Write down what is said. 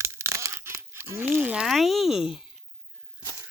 นี่ไง